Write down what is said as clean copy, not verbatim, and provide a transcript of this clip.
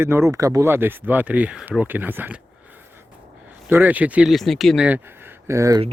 Видно, рубка була десь 2-3 роки назад. До речі, ці лісники не ждуть.